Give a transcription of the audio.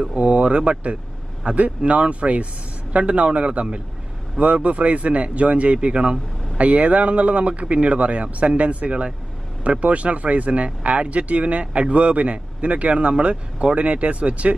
ഓറ്, ബട്ട്, അത് noun phrase. രണ്ട് നൗണുകൾ തമ്മിൽ. Verb ഫ്രേസിനെ join ചെയ്യിപ്പിക്കണം. അത് ഏതാണെന്നുള്ളത് നമുക്ക് പിന്നീട് പറയാം. സെൻറ്റൻസുകളെ, പ്രിപ്പോഷണൽ ഫ്രേസിനെ, ആഡ്ജക്റ്റീവിനെ, അഡ്വേർബിനെ, ഇതിനൊക്കെയാണ് നമ്മൾ കോർഡിനേറ്റേഴ്സ് വെച്ച്